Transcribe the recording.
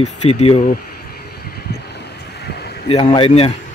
Video yang lainnya.